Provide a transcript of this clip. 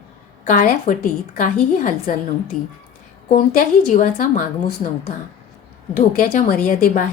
काळ्या फटीत काहीही हालचाल नव्हती. कोणत्याही जीवाचा मागमूस नव्हता. धोक्याच्या मर्यादेबाहेर.